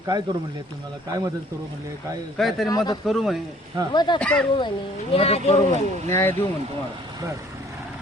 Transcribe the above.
काय करू म्हणले तुम्हाला? काय मदत करू म्हणले? काय? काहीतरी मदत करू म्हणे. मदत करू म्हणे, न्याय देऊ मदत करू म्हणे, म्हणे. न्याय देऊ म्हणे तुम्हाला. बर.